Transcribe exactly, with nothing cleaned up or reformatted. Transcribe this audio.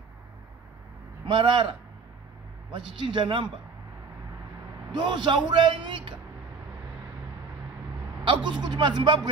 Marara vachichinja namba, ndo zvauraya nyika. Hakusi kuti maZimbabwe.